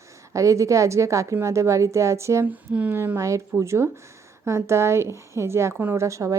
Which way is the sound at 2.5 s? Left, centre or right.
Right.